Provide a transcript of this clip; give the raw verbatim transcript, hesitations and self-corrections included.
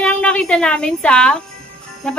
Ang nakita namin sa